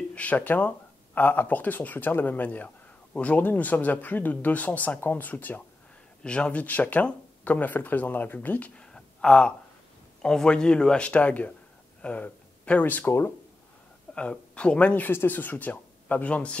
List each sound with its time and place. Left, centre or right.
0.1 s speech: left
8.9 s a sound: centre
10.2 s a man's voice: centre; by 13.1 s left
14.1 s speech: centre